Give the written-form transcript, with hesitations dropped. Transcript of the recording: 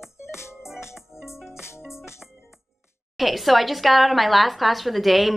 Okay, so I just got out of my last class for the day.